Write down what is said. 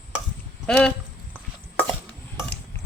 เออ